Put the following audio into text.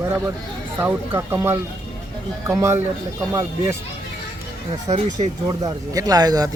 બરાબર, સાઉથ કા કમાલ, ઈ કમાલ એટલે કમાલ, બેસ્ટ અને સર્વિસ એ જોરદાર છે. કેટલા વાગ્યા?